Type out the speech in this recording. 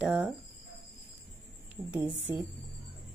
The digit.